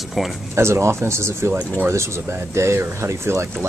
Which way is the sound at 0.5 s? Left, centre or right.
Right.